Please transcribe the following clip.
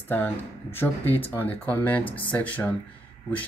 Drop it on the comment section. We